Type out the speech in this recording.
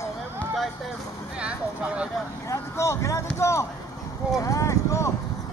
Get out the goal, get out the goal. Yes, go.